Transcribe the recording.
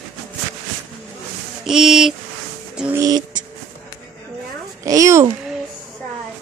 Eat. Do eat. Now, Ayo.